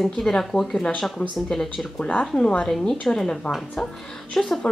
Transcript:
Închiderea cu ochiurile așa cum sunt ele circular nu are nicio relevanță și o să